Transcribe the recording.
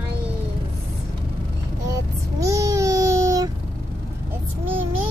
It's me. It's me.